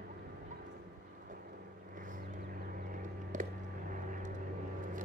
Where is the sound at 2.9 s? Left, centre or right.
Right.